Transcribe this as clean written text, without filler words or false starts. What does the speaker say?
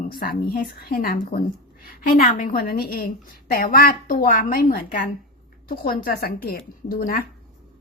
สามีให้นางเป็นคนนั้นนี่เอง แต่ว่าตัวไม่เหมือนกัน ทุกคนจะสังเกตดูนะ